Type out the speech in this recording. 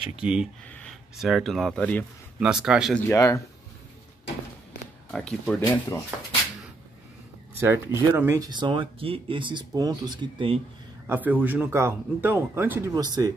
Aqui, certo? Na lataria, nas caixas de ar, aqui por dentro, ó, certo? E geralmente são aqui esses pontos que tem a ferrugem no carro. Então, antes de você